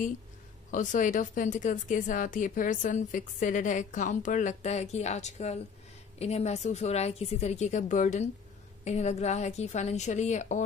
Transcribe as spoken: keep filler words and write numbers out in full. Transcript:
Also eight of pentacles के साथ ये पर्सन फिक्सेटेड है काम पर। लगता है कि आजकल इन्हें महसूस हो रहा है किसी तरीके का बर्डन, इन्हें लग रहा है कि फाइनेंशियली ये और।